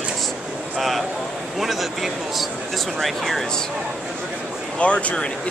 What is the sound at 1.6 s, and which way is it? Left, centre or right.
Speech, centre.